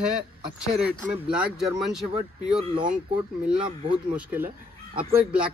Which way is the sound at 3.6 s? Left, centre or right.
Centre.